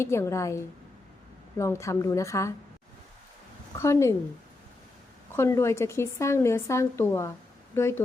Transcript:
อย่างไร ลองทำดูนะคะ ข้อ 1 คนรวยจะคิดสร้างเนื้อสร้างตัวด้วยตัว